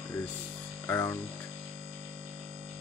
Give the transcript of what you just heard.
Is around.